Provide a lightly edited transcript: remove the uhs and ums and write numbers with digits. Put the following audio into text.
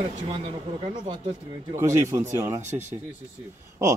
Ci mandano quello che hanno fatto, altrimenti lo Così funziona, sì. Sì. Oh,